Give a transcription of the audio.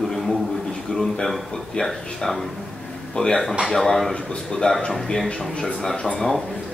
Który mógłby być gruntem pod jakąś działalność gospodarczą większą przeznaczoną.